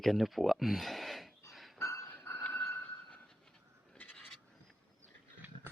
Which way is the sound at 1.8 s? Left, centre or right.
Left.